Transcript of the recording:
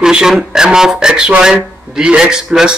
Equation m of xy dx plus.